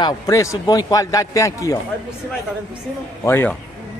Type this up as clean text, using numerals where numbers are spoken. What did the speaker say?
O preço bom e qualidade tem aqui, ó. Olha por cima aí, tá vendo por cima? Olha aí, ó.